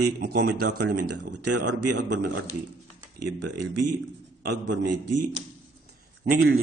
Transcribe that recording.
مقاومة ده أقل من ده، وبالتالي RB أكبر من RD، يبقى ال B أكبر من ال D. نيجي.